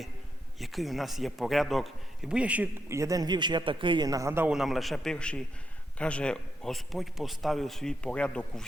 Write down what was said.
Якый у нас є порядок. І бо є ще єден вірш, я такый нагадав нам лише першый, каже: Господь поставив свій порядок у